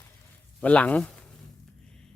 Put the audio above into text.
วันหลัง